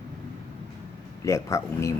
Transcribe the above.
แลกพระองค์นี้